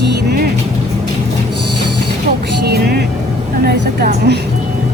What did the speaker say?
ชิ้น 6 ชิ้น อะไรสักอย่าง